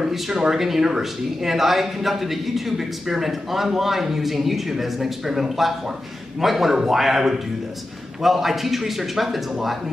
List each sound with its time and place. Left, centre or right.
0.1 s speech: centre